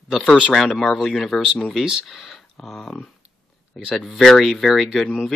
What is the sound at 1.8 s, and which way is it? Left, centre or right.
Speech, centre.